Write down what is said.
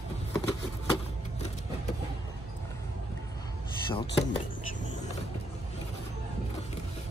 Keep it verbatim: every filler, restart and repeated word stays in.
Shelton Benjamin.